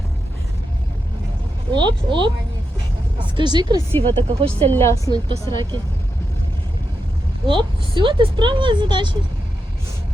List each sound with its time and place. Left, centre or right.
1.7 s speech: centre
3.3 s a woman's voice: centre
3.9 s a woman's voice: centre
5.0 s a woman's voice: centre
7.4 s speech: centre